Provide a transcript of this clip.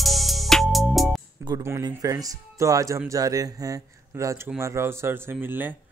Good morning friends, तो आज हम जा रहे हैं राजकुमार राव सर से मिलने।